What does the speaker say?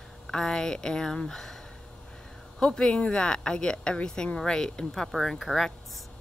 I am hoping that I get everything right and proper and correct.